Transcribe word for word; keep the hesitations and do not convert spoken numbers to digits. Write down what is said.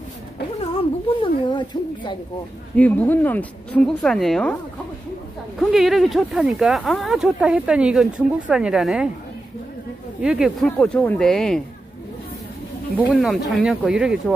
이거는 묵은 놈이요. 중국산이고. 이게 묵은 놈 중국산이에요? 어, 그거 중국산이야. 그게 이렇게 좋다니까. 아, 좋다 했더니 이건 중국산이라네. 이렇게 굵고 좋은데 묵은 놈 작년 거 이렇게 좋아.